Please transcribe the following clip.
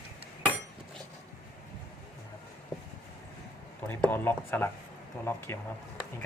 ตัวนี้ตัวล็อกสลักตัวล็อกเข็มครับนี่